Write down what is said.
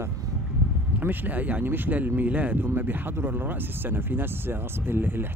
مش يعني مش للميلاد، هم بيحضروا لرأس السنة. في ناس.